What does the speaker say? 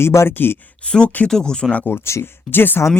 পরিবারকে সুরক্ষিত ঘোষণা করছি। যে স্বামী।